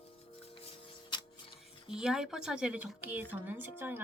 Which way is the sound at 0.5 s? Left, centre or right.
Left.